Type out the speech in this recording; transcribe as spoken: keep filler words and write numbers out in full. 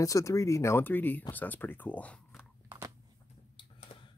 It's a three D, now in three D, so that's pretty cool.